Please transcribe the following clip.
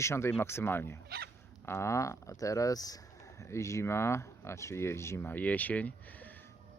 10 maksymalnie. A teraz zima, znaczy jest zima, jesień.